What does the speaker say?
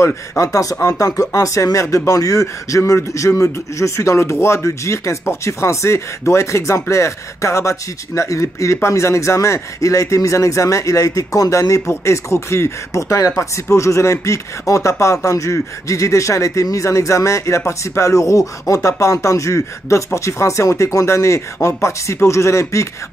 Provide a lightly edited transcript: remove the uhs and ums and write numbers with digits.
En tant qu'ancien maire de banlieue, je suis dans le droit de dire qu'un sportif français doit être exemplaire. Karabatic, il n'est pas mis en examen. Il a été mis en examen, il a été condamné pour escroquerie. Pourtant, il a participé aux Jeux Olympiques, on t'a pas entendu. Didier Deschamps, il a été mis en examen, il a participé à l'Euro, on t'a pas entendu. D'autres sportifs français ont été condamnés, ont participé aux Jeux Olympiques.